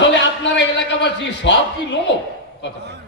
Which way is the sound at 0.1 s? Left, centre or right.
Left.